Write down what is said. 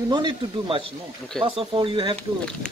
You no need to do much, no. Okay. First of all, you have to